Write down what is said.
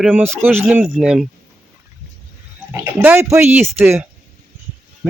Прямо з кожним днем. Дай поїсти.